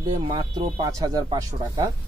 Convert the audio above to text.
মাত্র 5500 টাকা।